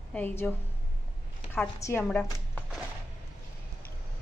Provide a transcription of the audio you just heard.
এই যে খাচ্ছি আমরা।